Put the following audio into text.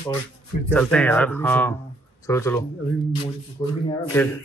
और चलते हैं यार। हाँ चलो चलो, अभी कोई भी नहीं आया।